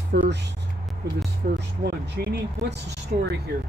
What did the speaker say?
First, for this first one. Jeannie, what's the story here?